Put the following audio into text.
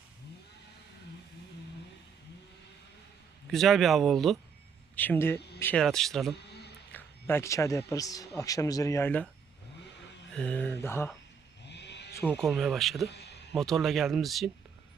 Güzel bir av oldu. Şimdi bir şeyler atıştıralım. Belki çay da yaparız. Akşam üzeri yayla daha soğuk olmaya başladı. Motorla geldiğimiz için.